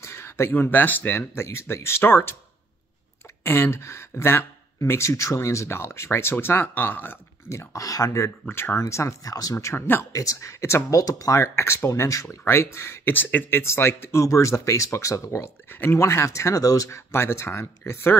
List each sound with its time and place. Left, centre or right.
0.0 s a sound: left
0.5 s speech: left
3.4 s speech: left
7.5 s speech: left
8.5 s speech: left
9.3 s speech: left
11.0 s speech: left
14.2 s speech: left
17.1 s speech: left